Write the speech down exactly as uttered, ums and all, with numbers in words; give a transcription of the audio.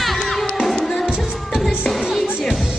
Серьезно, что вы там сидите?